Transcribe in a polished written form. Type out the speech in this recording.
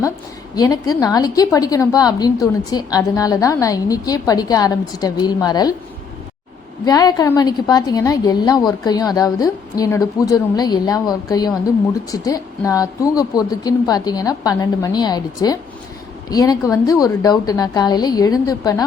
எனக்கு நாளைக்கே படிக்கணும்பா அப்படின்னு தோணுச்சு. அதனால தான் நான் இன்னைக்கே படிக்க ஆரம்பிச்சிட்டேன் வேல்மாறல். வியாழக்கிழமை அன்னைக்கு பார்த்தீங்கன்னா எல்லா ஒர்க்கையும், அதாவது என்னோடய பூஜை ரூமில் எல்லா ஒர்க்கையும் வந்து முடிச்சுட்டு நான் தூங்க போகிறதுக்குன்னு பார்த்தீங்கன்னா 12 மணி ஆயிடுச்சு. எனக்கு வந்து ஒரு டவுட்டு, நான் காலையில் எழுந்துப்பேனா.